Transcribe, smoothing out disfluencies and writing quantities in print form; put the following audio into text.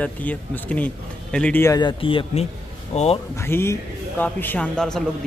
जाती है, उसकी नहीं LED आ जाती है अपनी। और भाई काफ़ी शानदार सा लुक।